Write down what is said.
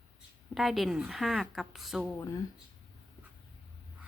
ได้เด่น5กับ0